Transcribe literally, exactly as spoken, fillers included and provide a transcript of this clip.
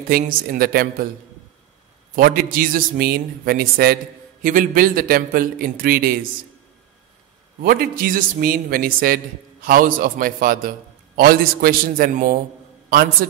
Things in the temple? What did Jesus mean when he said he will build the temple in three days? What did Jesus mean when he said, House of my Father? All these questions and more answered.